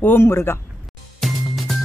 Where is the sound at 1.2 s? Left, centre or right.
Centre.